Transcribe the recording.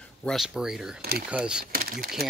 respirator because you can't.